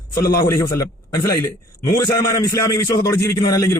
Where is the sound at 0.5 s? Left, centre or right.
Centre.